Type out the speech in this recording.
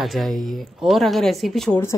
जाए ये। और अगर ऐसे भी छोड़ सकते।